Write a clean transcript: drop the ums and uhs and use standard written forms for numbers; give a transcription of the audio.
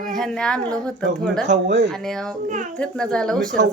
ह्यांनी आणलं होतं थोडं खाऊ होय. आणि तिथनं जायला उशीर.